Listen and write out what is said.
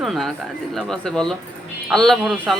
না, কাজে লাভ আছে বলো, আল্লাহ ভরসা।